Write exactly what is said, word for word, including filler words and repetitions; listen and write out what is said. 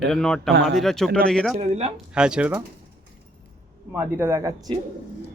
এটা নটটা, মাদিটার চোখটা দেখিয়ে দাও। ছেড়ে দিলাম। হ্যাঁ, ছেড়ে দাও। মাদিটা দেখাচ্ছি।